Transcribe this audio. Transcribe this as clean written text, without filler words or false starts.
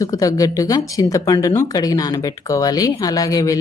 తగ్గట్టుగా చింతపండును కడిగి నానబెట్టుకోవాలి. అలాగే.